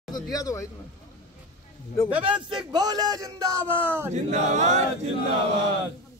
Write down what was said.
तो दिया तो भाई तुम्हें। देवेंद्र सिंह भोले जिंदाबाद, जिंदाबाद, जिंदाबाद।